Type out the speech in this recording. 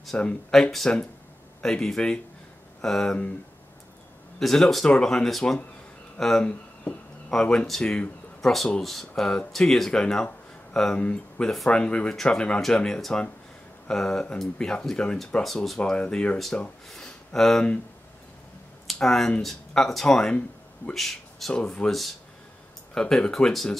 It's 8% ABV. There's a little story behind this one. I went to Brussels 2 years ago now with a friend. We were travelling around Germany at the time, and we happened to go into Brussels via the Eurostar. And at the time, which sort of was a bit of a coincidence.